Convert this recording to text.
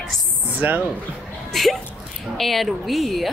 Zone. And we